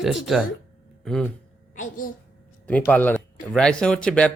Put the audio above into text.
চেষ্টা। তুমি পারলা না। রাইসা হচ্ছে।